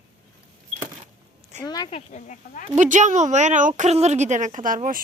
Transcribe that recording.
Bunlar kaç lira kadar? Bu cam ama Eren, o kırılır gidene kadar boş.